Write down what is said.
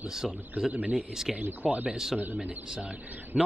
The sun, because at the minute it's getting quite a bit of sun at the minute. So